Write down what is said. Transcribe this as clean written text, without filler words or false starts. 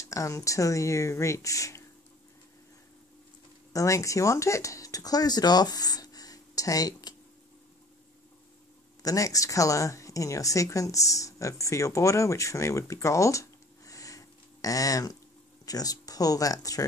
Until you reach the length you want it. To close it off, take the next colour in your sequence for your border, which for me would be gold, and just pull that through.